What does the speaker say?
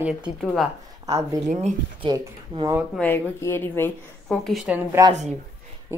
Titular, a Beline Jack, uma ótima égua que ele vem conquistando o Brasil.